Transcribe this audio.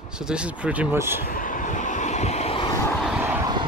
So this is pretty much.